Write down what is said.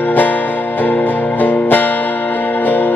(no speech)